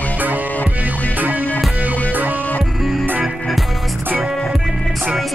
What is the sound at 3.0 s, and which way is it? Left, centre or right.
Music, right.